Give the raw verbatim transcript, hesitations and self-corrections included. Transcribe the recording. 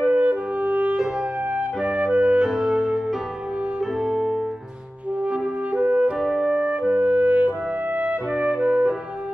(no speech)